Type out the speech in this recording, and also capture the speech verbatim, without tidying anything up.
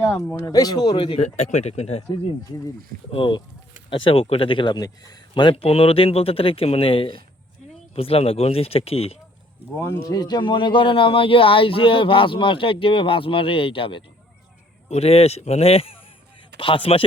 মনে এই শোর ওইদিকে। এক মিনিট, এক মিনিট, হ্যাঁ। Season season. ও আচ্ছা হোক, ওটা দেখে লাভ নেই। মানে পনেরো দিন বলতে তাহলে কি, মানে বুঝলাম না, কোন জিনিসটা কি? গন সিস্টেম মনে করেন আমাকে আইসি পাঁচ মাস থাকতে হবে, পাঁচ মাসে এইটা বেতন। ওরে, মানে পাঁচ মাসে।